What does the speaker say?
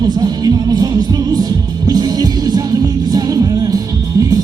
І мама знову струс, дивитися, дивитися на мене. І